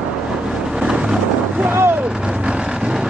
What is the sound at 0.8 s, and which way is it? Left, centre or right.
Roaring cats, centre.